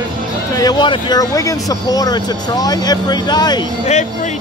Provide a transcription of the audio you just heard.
I'll tell you what, if you're a Wigan supporter, it's a try every day. Every